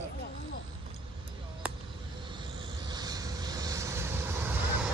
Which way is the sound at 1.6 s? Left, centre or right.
Centre.